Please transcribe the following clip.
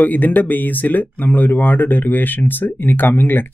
ഇതിന്റെ ബേസിൽ നമ്മൾ ഒരുപാട് ഡെറിവേഷൻസ് ഇനി കമ്മിങ്.